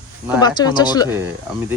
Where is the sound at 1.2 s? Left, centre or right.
Centre.